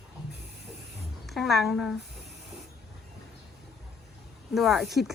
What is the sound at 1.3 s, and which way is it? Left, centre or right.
Speech, centre.